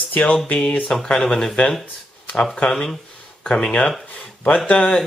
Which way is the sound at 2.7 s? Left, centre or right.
Centre.